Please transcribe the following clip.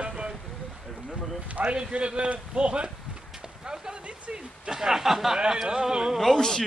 Even nummeren. Eileen, kun je dat volgen? Nou, ik kan het niet zien. Nee, dat is goed. No shit.